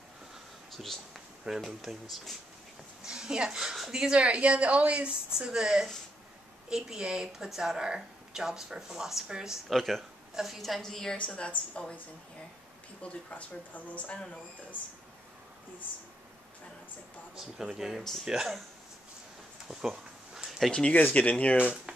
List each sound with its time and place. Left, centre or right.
0.7 s a sound: centre
1.4 s speech: centre
3.0 s speech: centre
9.7 s a woman's voice: centre
10.8 s a woman's voice: centre
11.1 s speech: left
13.3 s speech: left
17.7 s speech: centre
20.3 s a sound: centre
20.9 s speech: left